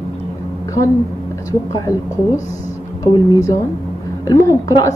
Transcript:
كان أتوقع القوس أو الميزان. المهم قراءة.